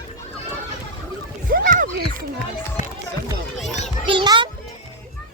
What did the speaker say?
Siz ne yapıyorsunuz? Sen ne yapıyorsun? Bilmem.